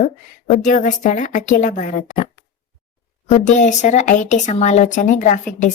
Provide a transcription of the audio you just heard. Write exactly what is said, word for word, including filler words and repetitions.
ಉದ್ಯೋಗ ಸ್ಥಳ ಅಖಿಲ ಭಾರತ. ಹುದ್ದೆಯ ಹೆಸರು I T ಸಮಾಲೋಚನೆ, ಗ್ರಾಫಿಕ್.